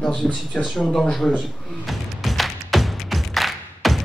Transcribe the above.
Dans une situation dangereuse.